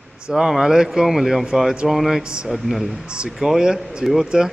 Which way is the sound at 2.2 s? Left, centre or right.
Centre.